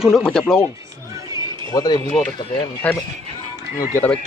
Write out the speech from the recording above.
Xuống nước mà chụp luôn. Bữa tao đi Vũng Rô tao chụp để thấy người kia tao.